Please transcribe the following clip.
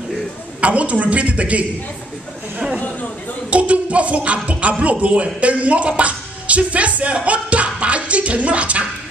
I want to repeat it again. Kutumpɔfo ablodo lɛ, eŋɔɔ kpakpa. Shi fɛɛ sɛɛ, oda baayi kɛ ŋmla tsa.